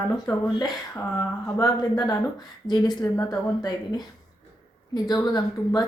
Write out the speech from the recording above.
ನಾನು ತೊಗೊಂಡೆ. ಆವಾಗಲಿಂದ ನಾನು ಜೀನಿ ಸ್ಲಿಮ್ನ ತೊಗೊತಾ ಇದ್ದೀನಿ. ನಿಜವಾಗ್ಲೂ ನಂಗೆ ತುಂಬ.